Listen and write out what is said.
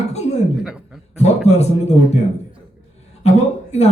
കണക്കൊന്നുമില്ലേ, 4% കൂട്ടിയാൽ മതി. അപ്പോൾ ഇതാണ്.